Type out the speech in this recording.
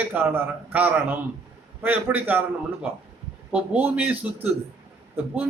காரணம். இப்போ எப்படி காரணம்னு பார்ப்போம். இப்போ பூமி சுத்துது. இந்த பூமி